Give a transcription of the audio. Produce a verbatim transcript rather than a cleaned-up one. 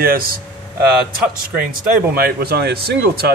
S uh, touchscreen stablemate was only a single touch.